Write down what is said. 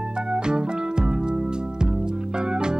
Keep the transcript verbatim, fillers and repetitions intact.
(no speech)